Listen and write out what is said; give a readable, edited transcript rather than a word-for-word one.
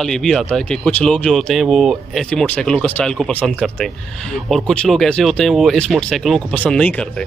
ये भी आता है कि कुछ लोग जो होते हैं वो ऐसी मोटरसाइकिलों का स्टाइल को पसंद करते हैं और कुछ लोग ऐसे होते हैं वो इस मोटरसाइकिलों को पसंद नहीं करते।